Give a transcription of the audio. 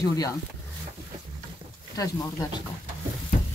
Julian. Cześć, mordeczko.